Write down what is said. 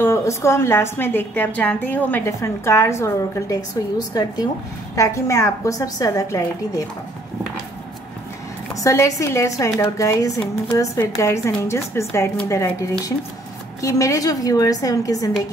तो उसको हम लास्ट में देखते हैं। आप जानते ही हो मैं डिफरेंट कार्ड्स और ओरेकल डेक्स को यूज़ करती हूँ ताकि मैं आपको सबसे ज़्यादा क्लैरिटी दे पाऊँ। So let's see, let's find out guys, universe, spirit guides and angels, please guide me the right direction कि मेरे जो व्यूअर्स हैं उनकी ज़िंदगी।